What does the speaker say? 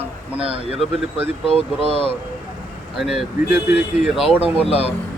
మన ఎర్రబెల్లి ప్రదీప్ రావు దొర ఆయన బీజేపీకి రావడం వల్ల.